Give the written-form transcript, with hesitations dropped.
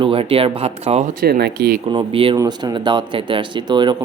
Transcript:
ঘাটিয়ার ভাত খাওয়া হচ্ছে নাকি কোনো বিয়ের অনুষ্ঠানের দাওয়াত খাইতে আসছি। তো এরকম।